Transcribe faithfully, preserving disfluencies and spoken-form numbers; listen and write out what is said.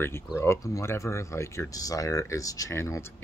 Where you grow up and whatever, like your desire is channeled.